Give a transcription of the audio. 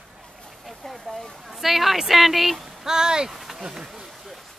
Okay, babe. Say hi, Sandy. Hi.